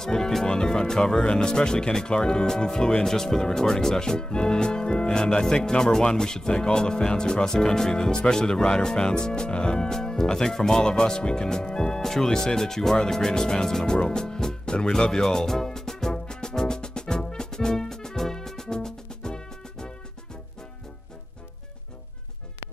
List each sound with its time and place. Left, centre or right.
0.0 s speech: centre
13.8 s music: left